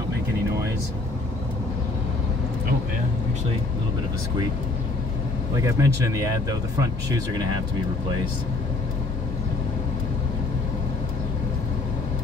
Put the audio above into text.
Don't make any noise. Oh yeah, actually a little bit of a squeak. Like I've mentioned in the ad though, the front shoes are going to have to be replaced.